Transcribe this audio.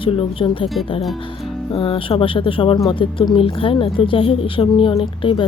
লোকজন থাকে, তারা সবার সাথে সবার মতের তো মিল খায় না। তো যাই হোক, এসব নিয়ে অনেকটাই।